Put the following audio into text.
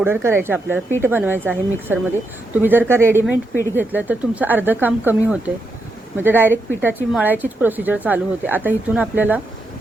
Powder करायची, आपल्याला पीठ बनवायचं आहे मिक्सरमध्ये. तुम्ही जर का रेडीमेड पीठ घेतलं तर तुमचं अर्धं काम कमी होते, म्हणजे डायरेक्ट पिठाची मळायचीच प्रोसिजर चालू होते. आता इथून आपल्याला